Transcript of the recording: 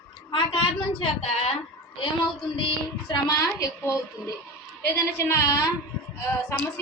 ఆ కారణం చేత ఏమవుతుంది? శ్రమ ఎక్కువ అవుతుంది. ఏదైనా చిన్న సమస్య.